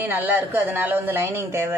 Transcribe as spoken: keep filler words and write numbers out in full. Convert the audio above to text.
நல்லா இருக்குது, அதனால வந்து லைனிங் தேவை.